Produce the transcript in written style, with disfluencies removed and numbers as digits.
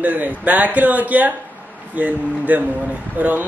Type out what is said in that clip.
ബാക്കിൽ നോക്കിയാ എന്റെ മോനെ ഒരു.